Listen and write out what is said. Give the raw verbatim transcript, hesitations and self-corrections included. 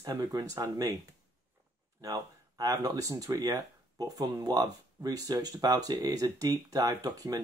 Emigrants and Me. Now, I have not listened to it yet, but from what I've researched about it, it is a deep dive documentary.